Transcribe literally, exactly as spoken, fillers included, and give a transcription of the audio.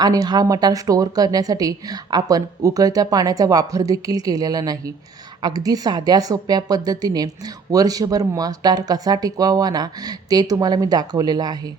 आणि हा मटार स्टोअर करण्यासाठी आपण उकळत्या पाण्याचा वापर देखील केलेला नाही. अगदी साध्या सोप्या पद्धतीने वर्षभर मटार कसा टिकवावा ना ते तुम्हाला मी दाखवलेलं आहे.